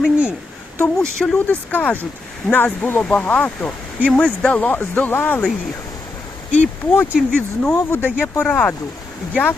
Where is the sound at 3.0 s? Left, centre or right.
Left.